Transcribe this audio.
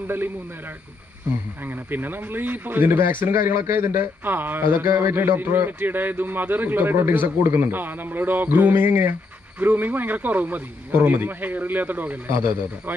അല്ലെങ്കിൽ 3 നേരം ആക്കും. അങ്ങനെ പിന്നെ നമ്മൾ ഈ ഇതിന്റെ വാക്സിനും കാര്യങ്ങളൊക്കെ ഇതിന്റെ അതൊക്കെ വെറ്റിനറി ഡോക്ടർ ഇതും അത് റെഗുലർ പ്രോട്ടീൻസ് ഒക്കെ കൊടുക്കുന്നുണ്ട്. നമ്മൾ ഡോഗ് ഗ്രൂമിങ് എങ്ങനെയാ? ഗ്രൂമിങ് ഭയങ്കര കുറവ് മതി. കുറവ് മതി. ഹെയർ ഇല്ലാത്ത ഡോഗല്ലേ. അതെ അതെ അതെ.